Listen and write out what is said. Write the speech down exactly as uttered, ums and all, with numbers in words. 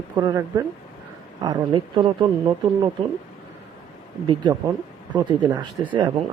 করে রাখবেন। আরও নিত্য নতুন নতুন নতুন বিজ্ঞাপন প্রতিদিন আসতেছে এবং।